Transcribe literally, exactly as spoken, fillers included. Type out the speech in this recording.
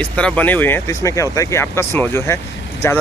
इस तरह बने हुए हैं, तो इसमें क्या होता है कि आपका स्नो जो है ज़्यादा।